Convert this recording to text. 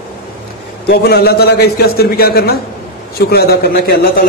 तो अपन अल्लाह ताला का इसके वास्ते भी क्या करना, शुक्र अदा करना कि अल्लाह ताला।